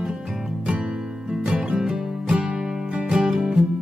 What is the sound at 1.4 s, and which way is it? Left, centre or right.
Music, right.